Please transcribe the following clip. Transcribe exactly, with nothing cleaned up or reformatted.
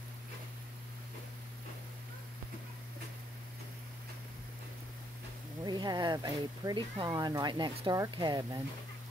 We have a pretty pond right next to our cabin.